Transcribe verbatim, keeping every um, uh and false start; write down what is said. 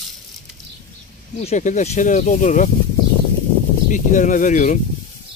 Bu şekilde şişelere doldurarak bitkilerime veriyorum.